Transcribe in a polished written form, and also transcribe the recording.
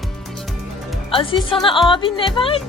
Asil, sana abi ne verdi?